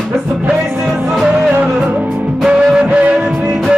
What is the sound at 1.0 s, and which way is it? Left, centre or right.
Music, centre.